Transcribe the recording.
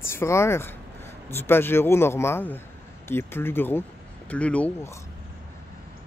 Petit frère du Pajero normal, qui est plus gros, plus lourd.